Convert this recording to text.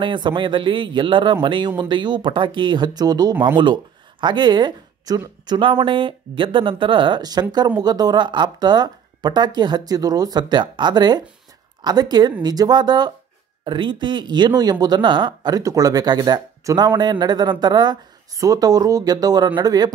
ಸಮಯದಲ್ಲಿ ಎಲ್ಲರ ಮನೆಯ ಮುಂದೆಯೂ ಪಟಾಕಿ ಹಚ್ಚುವುದು ಮಾಮೂಲು. ಹಾಗೆಯೇ ಚುನಾವಣೆ ಗೆದ್ದ ನಂತರ ಶಂಕರ್ ಮುಗದವರ ಆಪ್ತ ಪಟಾಕಿ ಹಚ್ಚಿದರು ಸತ್ಯ. ಆದರೆ ಅದಕ್ಕೆ ನಿಜವಾದ ರೀತಿ ಏನು ಎಂಬುದನ್ನು ಅರಿತುಕೊಳ್ಳಬೇಕಾಗಿದೆ. ಚುನಾವಣೆ ನಡೆದ ನಂತರ ಸೋತವರು ಗೆದ್ದವರ ನಡುವೆ.